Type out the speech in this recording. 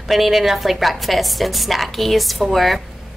But I needed enough like breakfast and snackies for